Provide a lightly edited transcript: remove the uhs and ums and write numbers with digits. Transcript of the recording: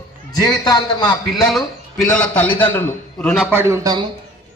జీవితాంతం మా పిల్లలు, పిల్లల తల్లిదండ్రులు రుణపడి ఉంటాము.